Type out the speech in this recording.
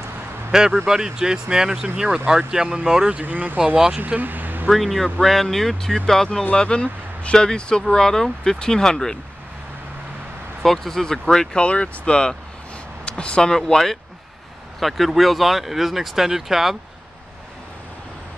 Hey everybody, Jason Anderson here with Art Gamlin Motors in Enumclaw, Washington, bringing you a brand new 2011 Chevy Silverado 1500. Folks, this is a great color. It's the Summit White. It's got good wheels on it. It is an extended cab.